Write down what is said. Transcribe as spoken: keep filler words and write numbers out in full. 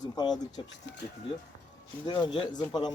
Zımparaladıkça pislik dökülüyor. Şimdi önce zımparamızı